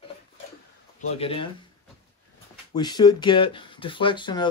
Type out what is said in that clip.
Plug it in. We should get deflection of